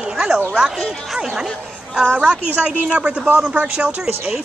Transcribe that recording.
Hello, Rocky. Hi, honey. Rocky's ID number at the Baldwin Park Shelter is A.